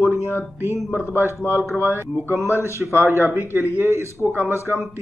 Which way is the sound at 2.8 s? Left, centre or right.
Right.